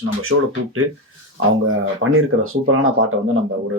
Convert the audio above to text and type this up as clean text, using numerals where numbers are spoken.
நம்ம ஷோவில் கூப்பிட்டு அவங்க பண்ணியிருக்கிற சூப்பரான பாட்டை வந்து நம்ம ஒரு